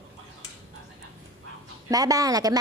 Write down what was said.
Mã 3 là cái mã.